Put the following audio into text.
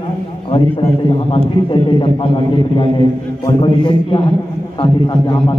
और इस तरह से यहाँ पर फिर से चंपा घाटी प्रिया ने बॉल को रिजेक्ट किया है। साथ ही साथ यहाँ पर।